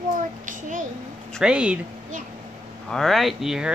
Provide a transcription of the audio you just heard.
Trade. Trade? Yeah. All right, you heard.